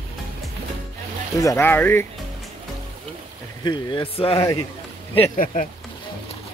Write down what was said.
Is that Ari? Yes, I.